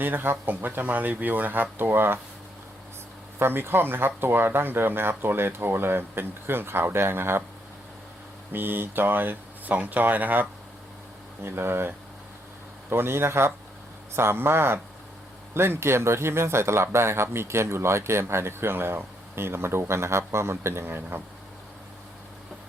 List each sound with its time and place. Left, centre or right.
0.0 s speech: right
3.3 s speech: right
8.5 s speech: right
11.4 s speech: right